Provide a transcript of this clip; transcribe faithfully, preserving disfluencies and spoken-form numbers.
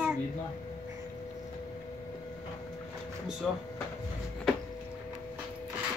Видно. Ну все.